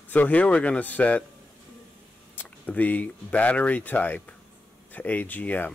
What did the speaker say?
So here we're going to set the battery type to AGM.